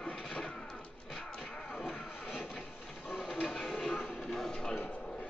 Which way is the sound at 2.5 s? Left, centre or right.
Left.